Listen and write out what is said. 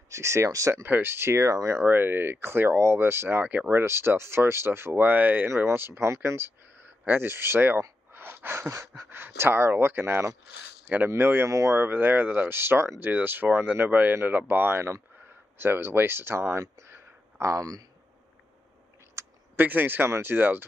So you see I'm setting posts here. I'm getting ready to clear all this out, get rid of stuff, throw stuff away. Anybody want some pumpkins? I got these for sale. Tired of looking at them. I got a million more over there that I was starting to do this for, and then nobody ended up buying them. So it was a waste of time. Big things coming in 2020.